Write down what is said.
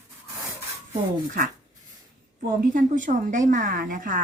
โฟมค่ะ โฟมที่ท่านผู้ชมได้มานะคะ